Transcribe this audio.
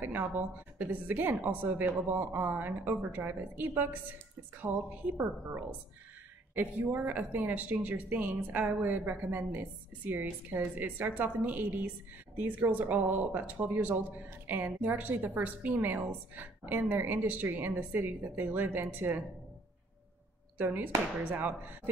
Novel, but this is again also available on Overdrive as ebooks. It's called Paper Girls. If you are a fan of Stranger Things, I would recommend this series because it starts off in the 80s. These girls are all about 12 years old, and they're actually the first females in their industry in the city that they live in to throw newspapers out.